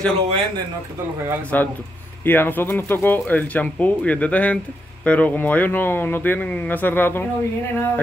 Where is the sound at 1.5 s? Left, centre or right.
Left.